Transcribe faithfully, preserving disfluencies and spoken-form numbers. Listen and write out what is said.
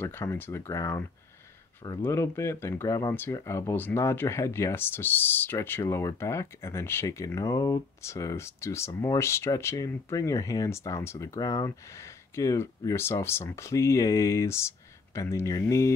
Are coming to the ground for a little bit, then grab onto your elbows, nod your head yes to stretch your lower back, and then shake it no to do some more stretching. Bring your hands down to the ground, give yourself some plies, bending your knees.